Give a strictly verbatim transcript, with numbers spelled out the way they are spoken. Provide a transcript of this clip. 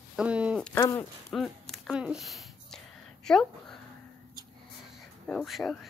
Um, um, um, um. So, so, so.